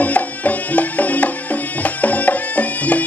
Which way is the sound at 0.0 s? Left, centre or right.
Left.